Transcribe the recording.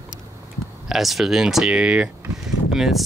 As for the interior, I mean, it's